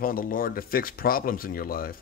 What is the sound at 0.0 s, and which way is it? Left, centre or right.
Speech, left.